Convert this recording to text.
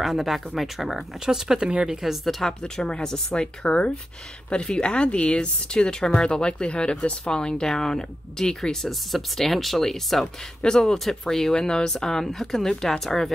On the back of my trimmer. I chose to put them here because the top of the trimmer has a slight curve, but if you add these to the trimmer, the likelihood of this falling down decreases substantially. So there's a little tip for you, and those hook and loop dots are available.